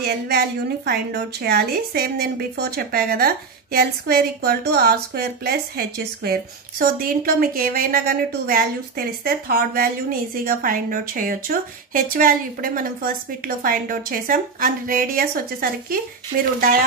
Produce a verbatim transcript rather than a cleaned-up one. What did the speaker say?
L వాల్యూని find out చేయాలి. Same నేను బిఫోర్ చెప్పా కదా, L square equal to R square plus H square. So దీంట్లో మీకు ఏవైనా కానీ టూ వాల్యూస్ తెలిస్తే థర్డ్ వాల్యూని ఈజీగా ఫైండ్ అవుట్ చేయొచ్చు. హెచ్ వాల్యూ ఇప్పుడే మనం ఫస్ట్ బిట్లో ఫైండ్ అవుట్ చేసాం. అండ్ రేడియస్ వచ్చేసరికి మీరు డయా.